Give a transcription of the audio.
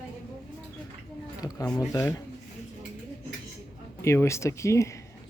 Така модель. І ось такі.